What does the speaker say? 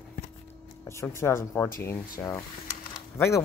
It's from 2014, so I think the